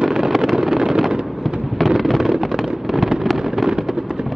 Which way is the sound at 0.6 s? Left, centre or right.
Centre.